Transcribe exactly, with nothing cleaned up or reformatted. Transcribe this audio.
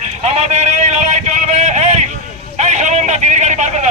আমাদের এই লড়াই চলবে। এই এই সমন্দা দিদির গাড়ি পার করে দাও।